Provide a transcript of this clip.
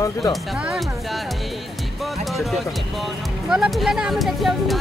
ତ? ଭଲ ପିଲାଟା, ଆମେ ଦେଖିବାକୁ।